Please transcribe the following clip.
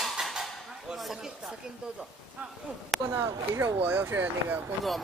先にどうぞ。那平时我要是那个工作。